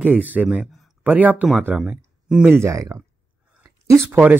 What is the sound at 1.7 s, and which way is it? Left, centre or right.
Speech, centre.